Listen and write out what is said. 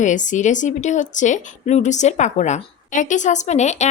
হয়েছি। রেসিপিটি হচ্ছে লুডুসের পাকোড়া। একটি সসপ্যানে